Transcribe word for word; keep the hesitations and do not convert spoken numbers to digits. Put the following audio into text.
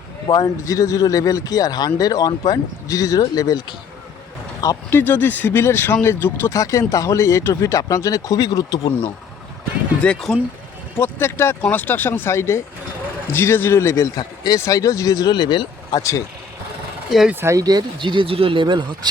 Point zero zero level কি আর hundred one point zero zero level কি। আপনি যদি সিভিলের সঙ্গে যুক্ত থাকেন, তাহলে এই টপিকটা আপনার জন্য খুবই গুরুত্বপূর্ণ। দেখুন, প্রত্যেকটা কনস্ট্রাকশন সাইডে zero zero level থাকে। এই সাইডেও zero zero level আছে। এই সাইডের zero zero level হচ্ছে।